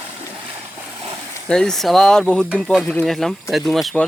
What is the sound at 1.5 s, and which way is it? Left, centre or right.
Speech, centre.